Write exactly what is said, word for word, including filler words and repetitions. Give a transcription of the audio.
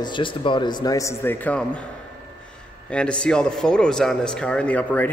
It's just about as nice as they come. And to see all the photos on this car in the upper right